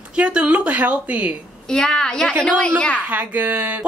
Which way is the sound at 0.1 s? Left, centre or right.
Centre.